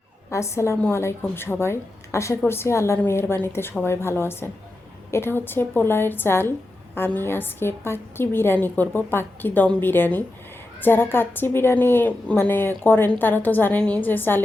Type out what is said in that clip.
আসসালামু আলাইকুম সবাই, আশা করছি আল্লাহর মেহেরবানিতে সবাই ভালো আছেন। এটা হচ্ছে পোলাওয়ের চাল। আমি আজকে পাক্কি বিরিয়ানি করব, পাক্কি দম বিরিয়ানি। যারা কাচ্চি বিরিয়ানি মানে করেন তারা তো জানেনই যে চালের।